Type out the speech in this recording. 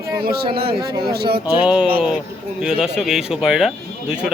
সমস্যা নাই, সমস্যা হচ্ছে ও প্রিয় দর্শক, এই সুপারিটা 200।